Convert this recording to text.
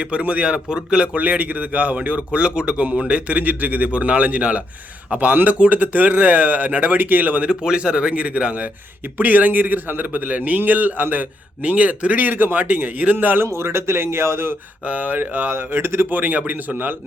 பெறுமதியான பொருட்களை கொள்ளையடிக்கிறதுக்காக வேண்டி ஒரு கொள்ளை கூட்டம் ஒன்றே தெரிஞ்சிட்டு இருக்குது இப்போ ஒரு 4-5 நாளாக. அப்போ அந்த கூட்டத்தை தேடுற நடவடிக்கையில் வந்துட்டு போலீஸார் இறங்கி இருக்கிறாங்க. இப்படி இறங்கி இருக்கிற சந்தர்ப்பத்தில் நீங்கள் திருடி இருக்க மாட்டீங்க, இருந்தாலும் ஒரு இடத்துல எங்கேயாவது எடுத்துகிட்டு போறீங்க அப்படின்னு சொன்னால்.